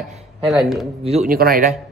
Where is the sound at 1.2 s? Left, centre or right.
Right.